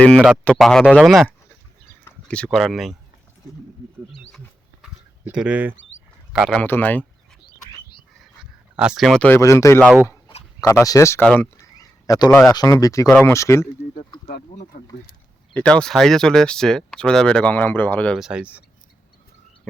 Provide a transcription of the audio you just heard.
দিন রাত তো পাহারা দেওয়া যাবে না, কিছু করার নেই। ভিতরে কাটার মতো নাই। আজকের মতো এই পর্যন্তই লাউ কাটা শেষ, কারণ এত লাউ একসঙ্গে বিক্রি করাও মুশকিল। এটাও সাইজে চলে এসছে, চলে যাবে এটা গঙ্গারামপুরে, ভালো যাবে সাইজ।